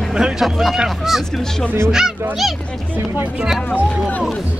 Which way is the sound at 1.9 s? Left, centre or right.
Centre.